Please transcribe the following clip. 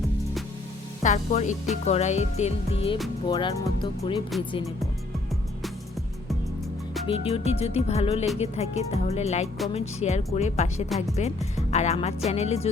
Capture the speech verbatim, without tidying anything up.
তারপর একটি কড়াইয়ে তেল দিয়ে বড়ার মতো করে ভেজে নেব। ভিডিওটি যদি ভালো লেগে থাকে তাহলে like, comment, share করে পাশে থাকবেন। আর আমার চ্যানেলে যদি